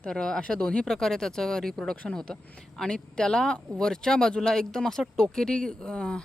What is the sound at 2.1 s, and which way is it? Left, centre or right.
Speech, left.